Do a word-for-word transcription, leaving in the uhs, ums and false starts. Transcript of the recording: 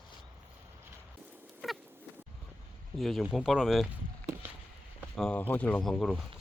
이게 지금 봄바람에 아, 황칠나무 한 그루.